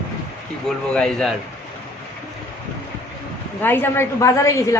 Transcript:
কি বলবো গাইজ আর। গাইজ, আমরা একটু বাজারে গেছিলাম।